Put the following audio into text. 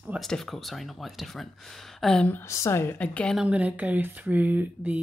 Why it's difficult, sorry, not why it's different. So again, I'm going to go through the